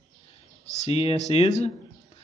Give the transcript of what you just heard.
CS is.